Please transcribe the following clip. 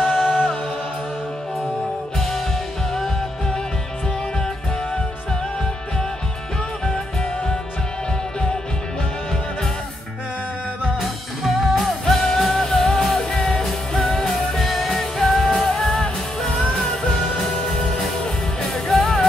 もう泣いたってそんな感じだってような感情で笑えばもうあの日振り返らず笑顔。